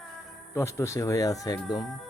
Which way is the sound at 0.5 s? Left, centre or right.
Centre.